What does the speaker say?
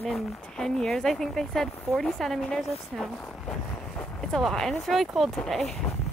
In 10 years, I think they said 40 centimeters of snow. It's a lot, and it's really cold today.